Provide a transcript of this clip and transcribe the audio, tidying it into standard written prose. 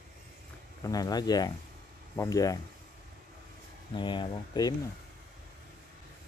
Con này lá vàng, bông vàng. Nè, bông tím nè.